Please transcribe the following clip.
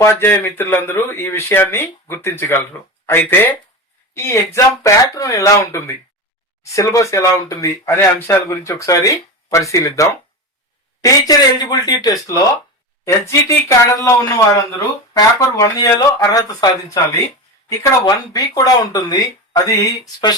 ఉపాధ్యాయ మిత్రులందరూ ఈ విషయాన్ని గుర్తించగలరు. అయితే ఈ ఎగ్జామ్ ప్యాటర్న్ ఎలా ఉంటుంది, సిలబస్ ఎలా ఉంటుంది అనే అంశాల గురించి ఒకసారి పరిశీలిద్దాం. Teacher eligibility test లో ఎస్జిటి క్యాడర్ లో ఉన్న వారందరూ పేపర్ 1Aలో అర్హత సాధించాలి. ఇక్కడ 1B కూడా ఉంటుంది, అది స్పెషల్.